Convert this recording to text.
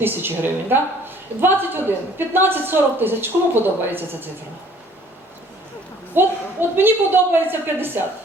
Тисячі гривень, так? 21, 15, 40 тисяч. Кому подобається ця цифра? От мені подобається 50.